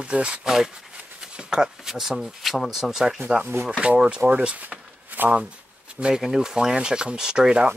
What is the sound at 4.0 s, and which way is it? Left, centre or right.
Speech, centre.